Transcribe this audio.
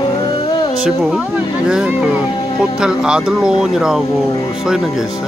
지붕에 그 호텔 아들론이라고 써 있는 게 있어요.